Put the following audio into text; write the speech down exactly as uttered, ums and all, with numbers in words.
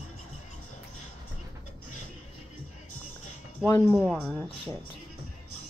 One more, and that's it.